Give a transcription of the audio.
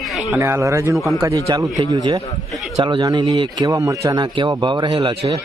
અને હાલ હરાજીનું કામકાજ એ ચાલુ જ થઈ ગયું છે. ચાલો જાણી લઈએ કેવા મરચાના કેવા ભાવ રહેલા છે.